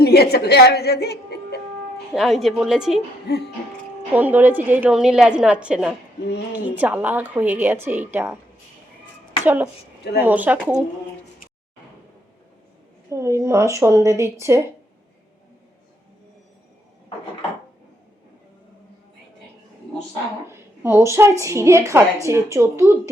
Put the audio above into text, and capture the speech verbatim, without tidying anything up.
নিয়ে চলে যাবে যদি। আমি যে বলেছি, ফোন ধরেছি যে অমনি ল্যাজ নাড়ছে না, কি চালাক হয়ে গেছে এইটা। চলো, মশা খুব। ওই মা সন্ধে দিচ্ছে। মশা মশায় ছিঁড়ে খাচ্ছে চতুর্দিকে।